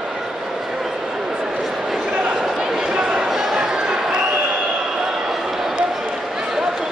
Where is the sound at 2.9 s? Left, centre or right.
Right.